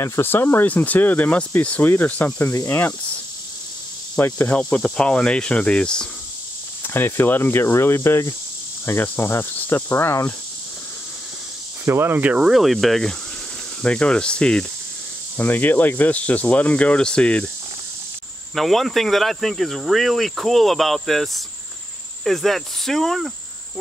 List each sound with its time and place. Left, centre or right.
0.0 s speech: left
4.2 s speech: left
4.6 s speech: centre
6.8 s speech: left
8.8 s speech: left
11.8 s speech: right
12.4 s speech: centre
13.8 s speech: centre
15.3 s speech: left
18.5 s speech: centre